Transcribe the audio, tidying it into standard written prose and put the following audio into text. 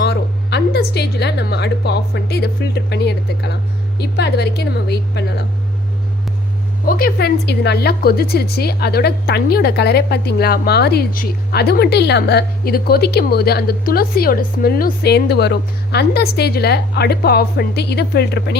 மாறும். அந்த ஸ்டேஜில் நம்ம அடுப்பு ஆஃப் பண்ணிட்டு இதை ஃபில்டர் பண்ணி எடுத்துக்கலாம். இப்போ அது வரைக்கும் நம்ம வெயிட் பண்ணலாம். ஓகே ஃப்ரெண்ட்ஸ், இது நல்லா கொதிச்சிருச்சு. அதோட தண்ணியோட கலரே பார்த்தீங்களா மாறிடுச்சு. அது மட்டும் இல்லாமல் இது கொதிக்கும் போது அந்த துளசியோட ஸ்மெல்லும் சேர்ந்து வரும். அந்த ஸ்டேஜில் அடுப்பை ஆஃப் பண்ணிட்டு இதை ஃபில்டர் பண்ணி